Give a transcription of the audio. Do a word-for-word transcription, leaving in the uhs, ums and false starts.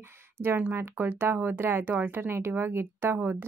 Joint ಮಾಡ್ಕೊಳ್ತಾ ಹೋದರೆ ಆಯಿತು, ಆಲ್ಟರ್ನೇಟಿವ್ ಆಗಿ ಇಡ್ತಾ ಹೋದರೆ.